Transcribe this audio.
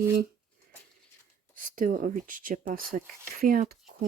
Z tyłu, o, widzicie, pasek kwiatków.